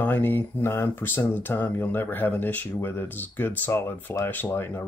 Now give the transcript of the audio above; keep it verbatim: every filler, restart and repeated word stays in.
ninety-nine percent of the time you'll never have an issue with it. It's a good solid flashlight, and I